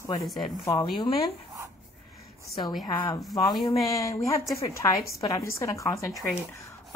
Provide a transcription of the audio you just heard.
What is it? Volumen. So we have Volumen. We have different types, but I'm just going to concentrate